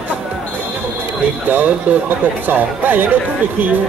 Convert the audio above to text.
พลิกเดี๋ยวโดนประกบ2แม่ยังได้ทุ่มอีกที